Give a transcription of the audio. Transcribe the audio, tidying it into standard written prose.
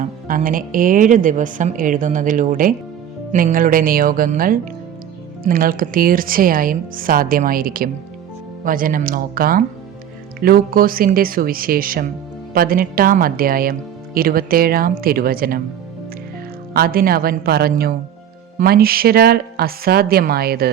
അങ്ങനെ 7 ദിവസം എഴുതുന്നതിലൂടെ നിങ്ങളുടെ നിയോഗങ്ങൾ നിങ്ങൾക്ക് തീർച്ചയായും സാധ്യമായിരിക്കും. വചനം നോക്കാം. ലൂക്കോസിൻ്റെ സുവിശേഷം 18-ാം അധ്യായം 27-ാം തിരുവചനം. അതിനവൻ പറഞ്ഞു, മനുഷ്യരാൽ അസാധ്യമായത്.